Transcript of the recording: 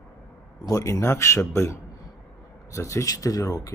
Бо інакше би за ці 4 роки.